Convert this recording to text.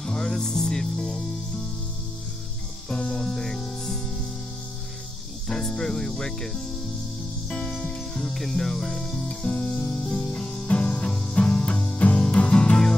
Heart is deceitful above all things, and desperately wicked. Who can know it?